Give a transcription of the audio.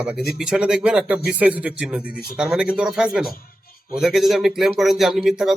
বাবাকে দিয়ে পিছনে দেখবেন একটা বিস্ময়সূচক চিহ্ন দিয়ে দিয়েছে, তার মানে কিন্তু ওরা ফাঁসবে না। ওদেরকে যদি আপনি ক্লেম করেন যে আপনি মিথ্যা কথা।